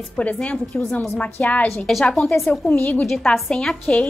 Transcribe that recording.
Por exemplo, que usamos maquiagem, já aconteceu comigo de estar sem a case.